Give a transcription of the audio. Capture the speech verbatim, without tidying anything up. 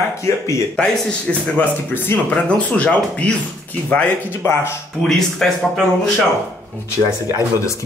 aqui a pia. Tá esse, esse negócio aqui por cima pra não sujar o piso que vai aqui de baixo. Por isso que tá esse papelão no chão. Vamos tirar isso aqui. Ai, meu Deus, que